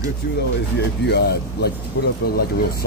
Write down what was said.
Good too though if you like put up a little.